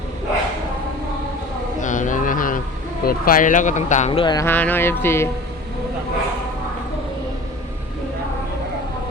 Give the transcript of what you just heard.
นั่นนะฮะเปิดไฟแล้วก็ต่างๆด้วยนะฮะเนาะ FC.